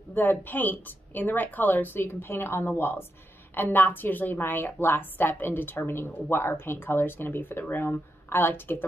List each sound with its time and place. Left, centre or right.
0.1 s a woman's voice: left